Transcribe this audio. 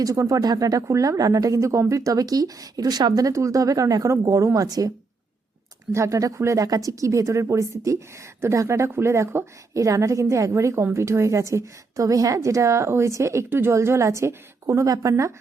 কিছুক্ষণ পর ঢাকনাটা খুললাম, রান্নাটা কিন্তু কমপ্লিট। তবে কি একটু সাবধানে তুলতে হবে, কারণ এখনও গরম আছে। ঢাকনাটা খুলে দেখাচ্ছি কি ভেতরের পরিস্থিতি। তো ঢাকনাটা খুলে দেখো, এই রান্নাটা কিন্তু একবারেই কমপ্লিট হয়ে গেছে। তবে হ্যাঁ, যেটা হয়েছে একটু জল জল আছে, কোনো ব্যাপার না।